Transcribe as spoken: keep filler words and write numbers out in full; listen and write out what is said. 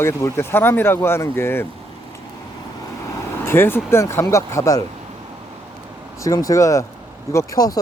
볼 때 사람이라고 하는 게 계속된 감각 다발. 지금 제가 이거 켜서.